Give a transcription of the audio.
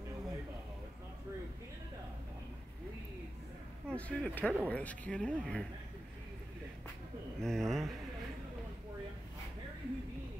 I don't see the Turtle Ass Kid in here. Yeah.